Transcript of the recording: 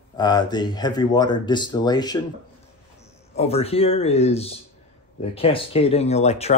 The heavy water distillation. Over here is the cascading electrolysis.